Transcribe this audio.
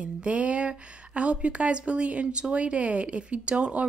In there. I hope you guys really enjoyed it. If you don't